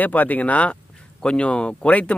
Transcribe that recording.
பார்த்தீங்கன்னா கொஞ்சம் குறைத்து.